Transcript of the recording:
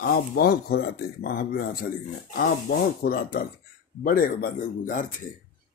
आप बहुत खुदा थे, महावीर लिखने, आप बहुत खुदा तर्स, बड़े इबादत गुजार थे।